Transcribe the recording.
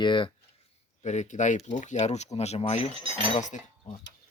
Перекидає плуг, я ручку нажимаю. Ну, Ростик. О.